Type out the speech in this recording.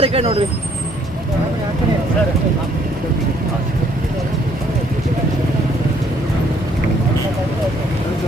ಈ ಕಡೆ ನೋಡ್ರಿ.